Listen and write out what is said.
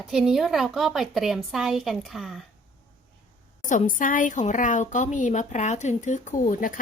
ทีนี้เราก็ไปเตรียมไส้กันค่ะ ผสมไส้ของเราก็มีมะพร้าวทึนทึกขูดนะคะ